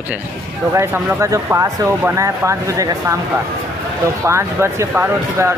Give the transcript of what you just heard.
तो गाइस हम लोग का जो पास है वो बना है 5 बजे का शाम का, तो 5 बज के पार हो चुका है। और